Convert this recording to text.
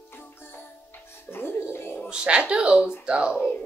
Ooh, shadows though.